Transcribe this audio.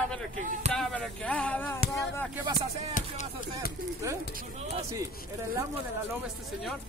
Era el que gritaba, era el que, ¿qué vas a hacer? ¿Qué vas a hacer? ¿Eh? Así, era el amo de la loba este señor.